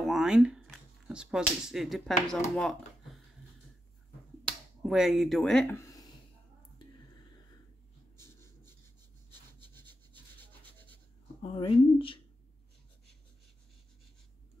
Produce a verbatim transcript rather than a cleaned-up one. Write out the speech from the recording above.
Line. I suppose it's, it depends on what where you do it. Orange.